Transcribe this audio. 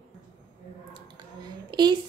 इस।